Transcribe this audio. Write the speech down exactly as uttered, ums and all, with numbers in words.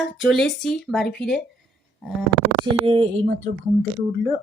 চলে এসেছি বাড়ি ফিরে। ছেলে এইমাত্র ঘুম থেকে উঠলো।